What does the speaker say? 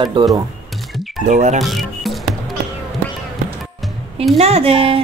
வருவோம். இதோ வரேன். என்ன அது?